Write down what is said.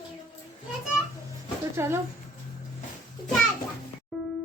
তো চলো।